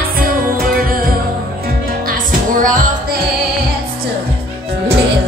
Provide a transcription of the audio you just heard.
Sobered up, I swore off that stuff forever.